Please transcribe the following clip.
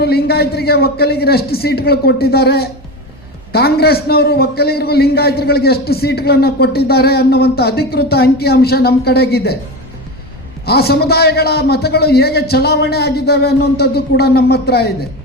ಲಿಂಗಾಯತರಿಗೆ, ಒಕ್ಕಲಿಗರು ಎಷ್ಟು ಸೀಟ್ಗಳು ಕೊಟ್ಟಿದ್ದಾರೆ, ಕಾಂಗ್ರೆಸ್ನವರು ಒಕ್ಕಲಿಗರಿಗೂ ಲಿಂಗಾಯತರುಗಳಿಗೆ ಎಷ್ಟು ಸೀಟ್ಗಳನ್ನು ಕೊಟ್ಟಿದ್ದಾರೆ ಅನ್ನುವಂಥ ಅಧಿಕೃತ ಅಂಕಿಅಂಶ ನಮ್ಮ ಕಡೆಗಿದೆ. ಆ ಸಮುದಾಯಗಳ ಮತಗಳು ಹೇಗೆ ಚಲಾವಣೆ ಆಗಿದ್ದಾವೆ ಅನ್ನುವಂಥದ್ದು ಕೂಡ ನಮ್ಮ ಹತ್ರ ಇದೆ.